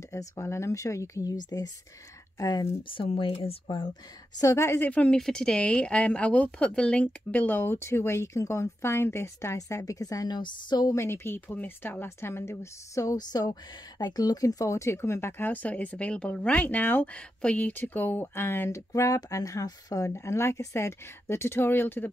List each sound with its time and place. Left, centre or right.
0.1 s speech: left
1.3 s a woman's voice: left
4.4 s speech: left
4.8 s speech: centre; by 9.6 s left
9.6 s a woman's voice: left
11.0 s speech: left
18.9 s a woman's voice: left
20.1 s speech: left